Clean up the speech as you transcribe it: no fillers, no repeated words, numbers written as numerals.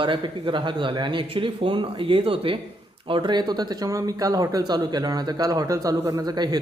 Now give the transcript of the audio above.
बऱ्यापैकी ग्राहक झाले आणि ॲक्च्युली फोन येत होते, ऑर्डर येत होता, त्याच्यामुळे मी काल हॉटेल चालू केलं. नाही तर काल हॉटेल चालू करण्याचा काही हेतू.